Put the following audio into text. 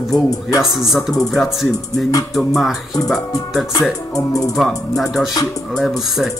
Já se za tebou vracím, není to má chyba, i tak se omlouvám, na další level se.